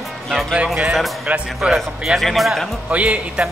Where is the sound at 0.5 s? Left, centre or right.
Centre.